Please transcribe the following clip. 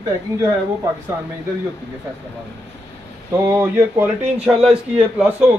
Packing जो है वो पाकिस्तान में इधर ही होती है, फैसलाबाद में। तो ये क्वालिटी इंशाल्लाह इसकी ये प्लस हो।